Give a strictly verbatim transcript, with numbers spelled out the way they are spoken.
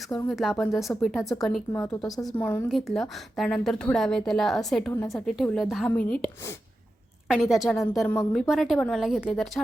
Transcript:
करून घेतलं. आपण जसं पिठाचं कणिक मळतो तसंच मळून घेतलं. त्यानंतर थोडा वेळ त्याला सेट होण्यासाठी ठेवलं दहा मिनिट आणि त्याच्यानंतर मग मी पराठे बनवायला घेतले. तर छान.